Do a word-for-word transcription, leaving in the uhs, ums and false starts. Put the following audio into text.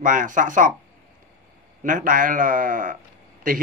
បាទសាកសពណាដែល។